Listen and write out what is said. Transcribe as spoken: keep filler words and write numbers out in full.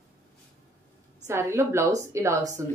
శారీలో బ్లౌజ్ ఇలా వస్తుంది.